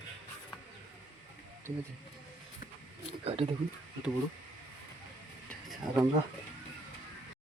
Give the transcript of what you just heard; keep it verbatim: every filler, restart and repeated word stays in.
ঠিক আছে, গাড়িটা দেখুন কত বড়। ঠিক আছে, আর আমরা।